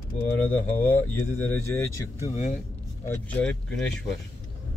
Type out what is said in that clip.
Bu arada hava 7 dereceye çıktı ve acayip güneş var.